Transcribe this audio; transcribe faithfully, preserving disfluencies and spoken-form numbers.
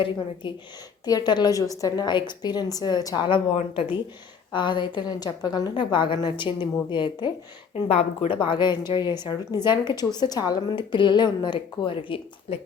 మనకి థియేటర్లో చూస్తేనే ఆ ఎక్స్పీరియన్స్ చాలా బాగుంటుంది. అదైతే నేను చెప్పగలను. నాకు బాగా నచ్చింది మూవీ అయితే. అండ్ బాబు కూడా బాగా ఎంజాయ్ చేశాడు. నిజానికి చూస్తే చాలామంది పిల్లలే ఉన్నారు ఎక్కువ వరకు. లైక్.